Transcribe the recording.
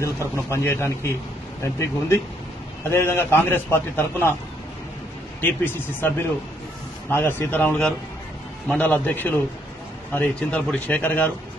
ప్రజల తరఫున పనిచేయడానికి ఎంపీకి ఉంది. అదేవిధంగా కాంగ్రెస్ పార్టీ తరఫున టీపీసీసీ సభ్యులు నాగా సీతారాములు గారు, మండల అధ్యక్షులు మరి చింతలపూడి శేఖర్ గారు,